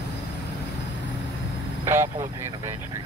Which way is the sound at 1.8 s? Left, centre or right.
Centre.